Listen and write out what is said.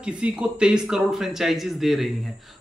किसी को 23 करोड़ फ्रेंचाइजीज दे रही हैं।